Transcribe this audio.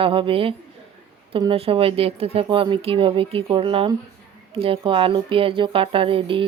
হবে। তোমরা সবাই দেখতে থাকো আমি কিভাবে কি করলাম। দেখো আলু পেঁয়াজও কাটা রেডি।